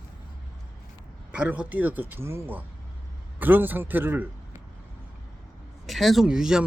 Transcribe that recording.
발을 헛디뎌서 죽는 거야. 그런 상태를 계속 유지하면서.